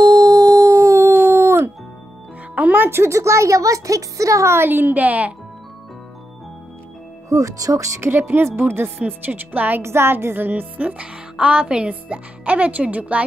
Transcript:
Aman çocuklar yavaş, tek sıra halinde. Huh, çok şükür hepiniz buradasınız çocuklar. Güzel dizilmişsiniz. Aferin size. Evet çocuklar.